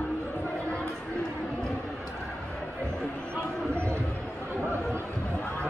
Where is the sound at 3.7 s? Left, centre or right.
Right.